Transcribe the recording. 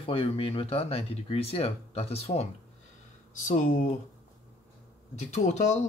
Therefore, you remain with a 90 degrees here that is formed. So the total